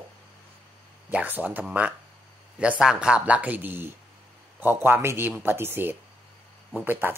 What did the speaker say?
อยากสอนธรรมะ และสร้างภาพลักษณ์ให้ดี พอความไม่ดีมึงปฏิเสธ มึงไปตัด